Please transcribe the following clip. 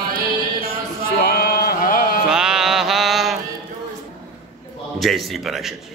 स्वाहा। जय श्री पराशर।